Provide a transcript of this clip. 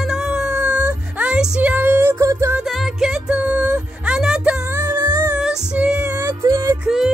のは愛し合うことだけとあなたは教えてく。